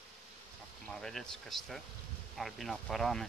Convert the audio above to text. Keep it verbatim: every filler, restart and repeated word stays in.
Acum vedeți că stă albina pe rame.